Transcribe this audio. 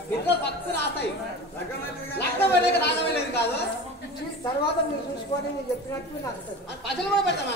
ఇంట్లో పక్కన రాస్తాయి. లగ్గం లేక రాగమే లేదు కాదు. తర్వాత మీరు చూసుకొని నేను చెప్పినట్టు నాకు పైసలు కూడా పెడతామా?